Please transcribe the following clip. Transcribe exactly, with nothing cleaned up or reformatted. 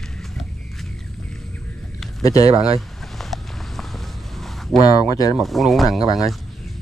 Cái chê các bạn ơi. Wow, cá trê nó mập uống uống nặng các bạn ơi.